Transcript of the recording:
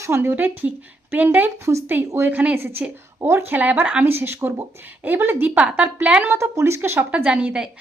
সন্দেহটাই ঠিক, পেনড্রাইভ খুঁজতেই ও এখানে এসেছে, ওর খেলা এবার আমি শেষ করব। এই বলে দীপা তার প্ল্যান মতো পুলিশকে সবটা জানিয়ে দেয়।